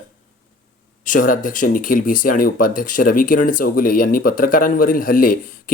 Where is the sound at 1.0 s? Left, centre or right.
Left.